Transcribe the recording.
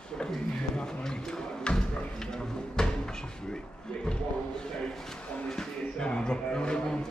That way. Yeah, we'll drop it down a bit more.